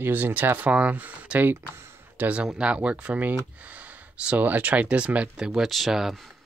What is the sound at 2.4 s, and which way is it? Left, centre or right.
Speech, centre.